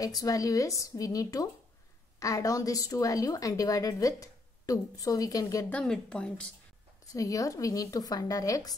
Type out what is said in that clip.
X value is, we need to add on this two value and divide it with 2, so we can get the midpoints. So here we need to find our x.